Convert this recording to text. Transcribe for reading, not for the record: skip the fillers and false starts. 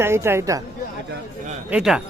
এটা এটা এটা।